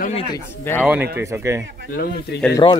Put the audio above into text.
Omnitrix. Ah, Omnitrix, ok. El Omnitrix. El rol.